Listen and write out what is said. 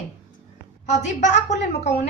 هضيف بقى كل المكونات.